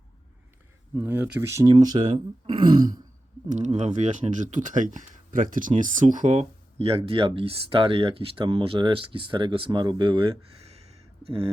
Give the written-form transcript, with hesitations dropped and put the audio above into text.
No i oczywiście nie muszę Wam wyjaśniać, że tutaj praktycznie jest sucho jak diabli. Stary jakiś tam może resztki starego smaru były.